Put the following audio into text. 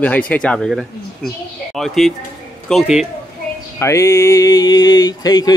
係車站嚟嘅咧。內鐵、高鐵喺崎嶇。